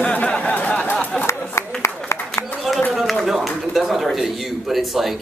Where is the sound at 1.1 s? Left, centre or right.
Centre.